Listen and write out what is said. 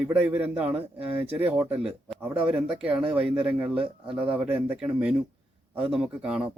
ഇവിടെ ഇവരെന്താണ് ചെറിയ ഹോട്ടലിൽ അവിടെ അവരെന്തൊക്കെയാണ് വൈകുന്നേരങ്ങളിൽ, അല്ലാതെ അവരുടെ എന്തൊക്കെയാണ് മെനു, അത് നമുക്ക് കാണാം.